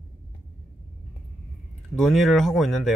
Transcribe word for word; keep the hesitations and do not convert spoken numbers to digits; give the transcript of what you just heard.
논의를 하고 있는데요.